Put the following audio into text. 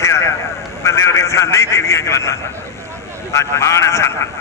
پلیوں ریساں نہیں تیریاں جواناں۔ اج مان ہے سانوں۔